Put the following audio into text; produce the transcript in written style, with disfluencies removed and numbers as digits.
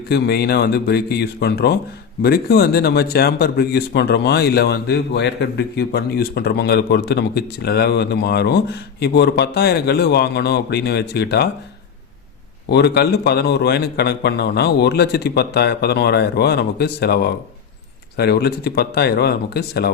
மெயினாக வந்து பிரிக்கு யூஸ் பண்ணுறோம். பிரிக்கு வந்து நம்ம சேம்பர் பிரிக் யூஸ் பண்ணுறோமா இல்லை வந்து wire cut பிரிக் யூஸ் பண்ணுறோமாங்கிறத பொறுத்து நமக்கு செலவு வந்து மாறும். இப்போ ஒரு 10,000 கல் வாங்கணும் அப்படின்னு வச்சுக்கிட்டா ஒரு கல் 11 ரூபாய்னு கணக்கு பண்ணோம்னா 1,11,000 ரூபா நமக்கு செலவாகும். சாரி, 1,10,000 ரூபா நமக்கு செலவாகும்.